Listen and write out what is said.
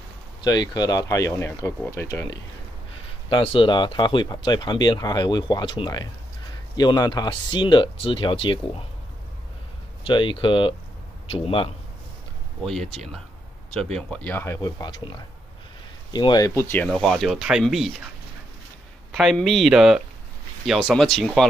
这一颗呢，它有两个果在这里，但是呢，它会在旁边，它还会发出来，又让它新的枝条结果。这一颗主蔓我也剪了，这边芽还会发出来，因为不剪的话就太密，太密的有什么情况？